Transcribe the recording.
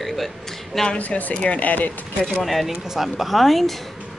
But now I'm just gonna sit here and edit, catch up on editing because I'm behind.